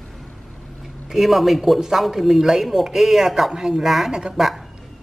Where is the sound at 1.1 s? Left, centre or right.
Centre.